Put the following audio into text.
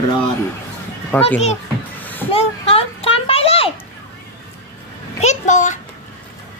ร้อน พ่อกิน หนึ่งสองสามไปเลย พิษบอ